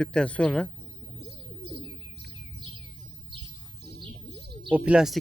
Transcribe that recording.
Sonra o plastik.